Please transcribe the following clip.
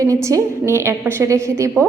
নিচ্ছি, নিয়ে একপাশে রেখে দিব।